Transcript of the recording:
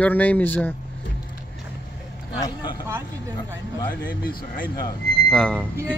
Your name is? My name is Reinhard.